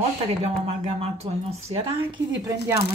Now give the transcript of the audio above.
Una volta che abbiamo amalgamato i nostri arachidi, prendiamo